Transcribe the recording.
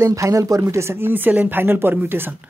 And final permutation, initial and final permutation.